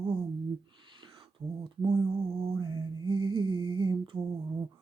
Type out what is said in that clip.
Tutmuyor elim.